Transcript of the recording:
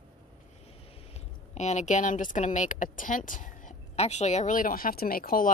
And again, I'm just going to make a tent. Actually, I really don't have to make a whole lot.